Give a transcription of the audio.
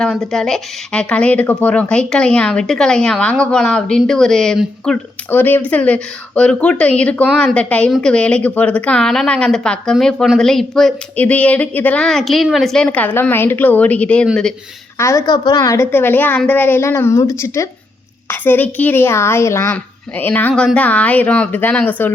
வந்துட்டாலே களை எடுக்க போகிறோம், கை களையான் வெட்டுக்களையான் வாங்க போகலாம் அப்படின்ட்டு ஒரு எப்படி சொல்கிறது, ஒரு கூட்டம் இருக்கும் அந்த டைமுக்கு வேலைக்கு போகிறதுக்கு. ஆனால் நாங்கள் அந்த பக்கமே போனதில்லை. இப்போ இதெல்லாம் க்ளீன் பண்ணச்சுல எனக்கு அதெல்லாம் மைண்டுக்குள்ளே ஓடிக்கிட்டே இருந்தது. அதுக்கப்புறம் அடுத்த வேலையாக அந்த வேலையெல்லாம் நான் முடிச்சுட்டு சரி கீரையை ஆயலாம். நாங்கள் வந்து ஆயிரம் அப்படி தான் நாங்கள் சொல்லுவோம்.